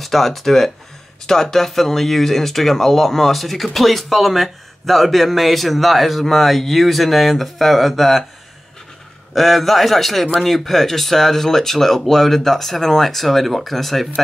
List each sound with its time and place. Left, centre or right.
0.0 s speech: centre
9.3 s speech: centre